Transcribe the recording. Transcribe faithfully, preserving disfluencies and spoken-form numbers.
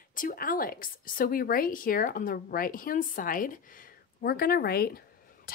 To Alex. So we write here on the right-hand side, we're gonna write